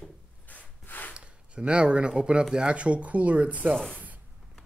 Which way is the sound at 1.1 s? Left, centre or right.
Right.